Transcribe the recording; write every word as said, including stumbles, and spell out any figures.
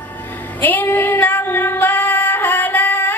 إن الله لا.